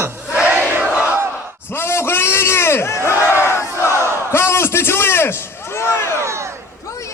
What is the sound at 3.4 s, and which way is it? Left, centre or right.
Battle cry, left.